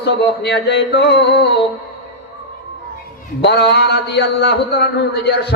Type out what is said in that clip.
সবক নিয়ে যাইত। বারা রাদিয়াল্লাহু তাআলা নিজের।